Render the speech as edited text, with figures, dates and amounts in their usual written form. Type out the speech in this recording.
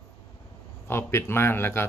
พอปิดม่านแล้วก็